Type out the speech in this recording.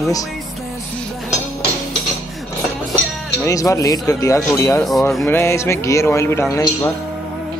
मैंने इस बार लेट कर दिया थोड़ी यार, और मैंने इसमें गियर ऑयल भी डालना है इस बार।